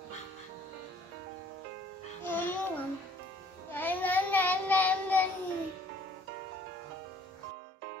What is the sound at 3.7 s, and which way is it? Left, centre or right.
Child singing, centre.